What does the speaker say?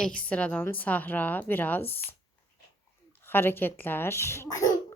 Ekstradan Sahra biraz hareketler.